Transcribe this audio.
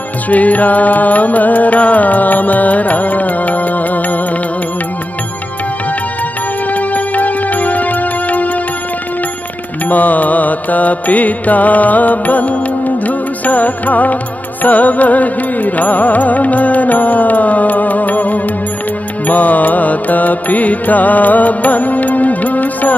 श्री राम राम राम। माता पिता बंधु सखा सब ही राम नाम। माता पिता बंधु।